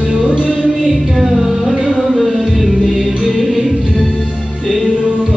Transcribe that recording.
അനുഗമിക്കാനവരെന്നെ വിളിക്കും.